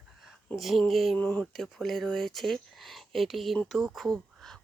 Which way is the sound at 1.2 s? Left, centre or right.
Left.